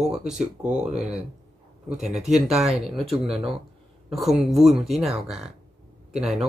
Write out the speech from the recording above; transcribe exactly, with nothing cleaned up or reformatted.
Các cái sự cố rồi là có thể là thiên tai này, nói chung là nó nó không vui một tí nào cả. Cái này nó.